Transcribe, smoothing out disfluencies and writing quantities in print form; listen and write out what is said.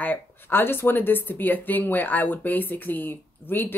I just wanted this to be a thing where I would basically read